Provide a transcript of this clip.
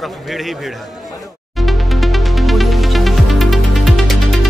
तरफ भीड़ ही भीड़ है।